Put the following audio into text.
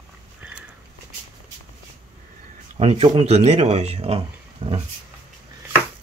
아니, 조금 더 내려와야지.